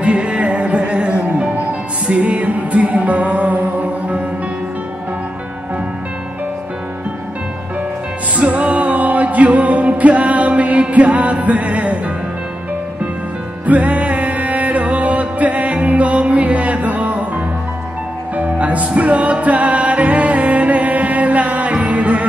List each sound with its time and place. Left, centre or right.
0.0 s music: right
8.4 s music: right
13.7 s music: right
18.3 s music: right